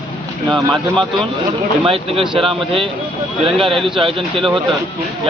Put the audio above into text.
माध्यमातून हिमायतनगर शहरामध्ये तिरंगा रॅलीचं आयोजन केलं होतं. या.